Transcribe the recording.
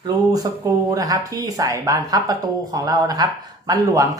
รูสกรูนะครับที่ใส่บานพับประตูของเรานะครับ มันหลวม